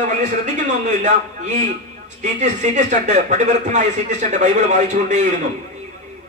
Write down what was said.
വളരെ ശ്രദ്ധിക്കുന്നൊന്നുമില്ല. ഈ CT stud, പടുവൃദ്ധനായ CT stud Bible വായിച്ചുകൊണ്ടേയിരുന്നു.